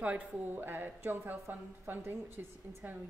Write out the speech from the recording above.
Applied for John Fell funding, which is internal.